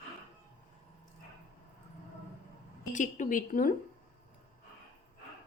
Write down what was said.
দিচ্ছি একটু বিট নুন।